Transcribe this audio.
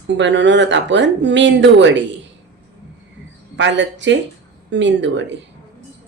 बनवणार आहोत आपण मेंदूवडे, पालकचे मेंदूवडे.